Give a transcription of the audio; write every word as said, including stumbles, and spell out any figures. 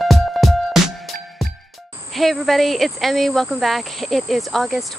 Hey everybody, it's Emmy. Welcome back. It is August.